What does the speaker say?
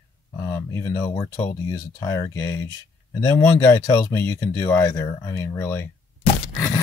Even though we're told to use a tire gauge. And then one guy tells me you can do either. I mean, really?